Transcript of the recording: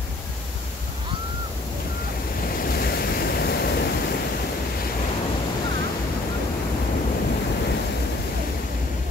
(no speech)